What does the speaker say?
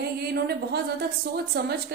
ये इन्होंने बहुत ज्यादा सोच समझ कर।